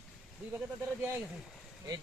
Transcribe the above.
দুই ভাগে তাদের দেওয়া গেছে।